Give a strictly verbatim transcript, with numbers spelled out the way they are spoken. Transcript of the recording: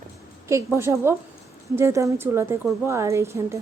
Cake বসাবো, যেহেতু আমি চুলাতে করব। আর এইখানটা।